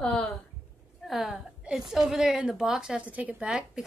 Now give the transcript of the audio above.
It's over there in the box. I have to take it back.